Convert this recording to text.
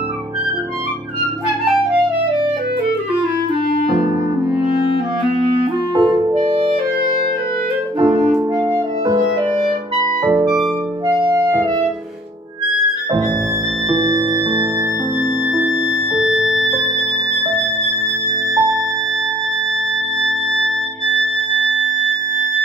(no speech)